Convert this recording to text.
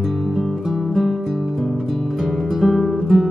(no speech)